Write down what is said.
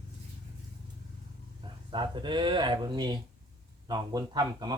สาธุเด้อไอ้บุญมี น้องบุญธรรมก็มา